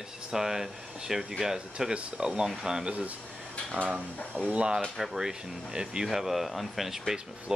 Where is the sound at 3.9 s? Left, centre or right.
Right.